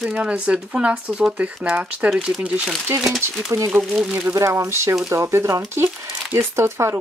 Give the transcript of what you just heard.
Ceniony z 12 zł na 4,99 i po niego głównie wybrałam się do Biedronki. Jest to twaróg.